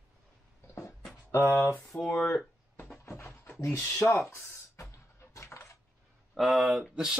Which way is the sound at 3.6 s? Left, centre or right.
Left.